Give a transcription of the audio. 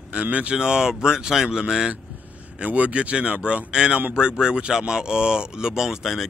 And mention Brent Chamberlain, man. And we'll get you in there, bro. And I'm gonna break bread with y'all my little bonus thing they